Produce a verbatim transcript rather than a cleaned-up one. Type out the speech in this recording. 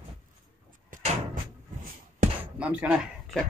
Mom's gonna check.